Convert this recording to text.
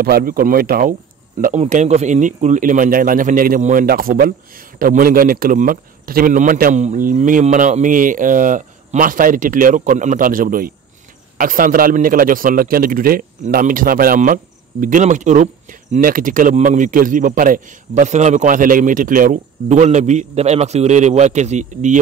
Départ bi kon mooy taxaw, ndax amul kenn ko fi indi ku dul Iliman Ndiaye, ndax ña fa nekk ñëpp mooy ndàq football te moo nga nekk club bu mag, te tamit lu mënti am mi ngi mën a mi ngi Marseille di titulaire, kon am na temps de jeu bu doy. Ak central bi Nicolas Jackson la, kenn du ci dute, ndax mi ngi ci championnat bu mag bi gën a mag ci Europe, nekk ci club bu mag mi Chelsea, ba pare ba saison bi commencé léegi mi ngi titulaire, dugal na bi def ay max yu réeré bu waa Chelsea di.